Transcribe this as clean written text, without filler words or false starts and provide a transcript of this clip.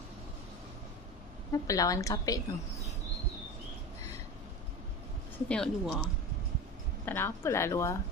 Kenapa lawan karpet tu? Saya tengok luar. Tak ada apa lah luar.